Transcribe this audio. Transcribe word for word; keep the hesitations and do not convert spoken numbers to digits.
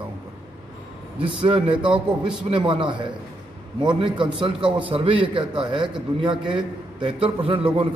पर, जिस नेताओं को विश्व ने माना है। मॉर्निंग कंसल्ट का वो सर्वे ये कहता है कि दुनिया के तिहत्तर परसेंट लोगों ने।